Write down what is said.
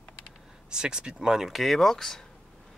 6-speed manual gearbox.